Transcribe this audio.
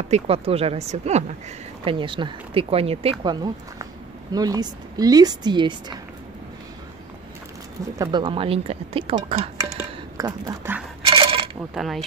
Тыква тоже растет. Ну, она, конечно, тыква не тыква, но лист есть. Это была маленькая тыковка когда-то. Вот она еще.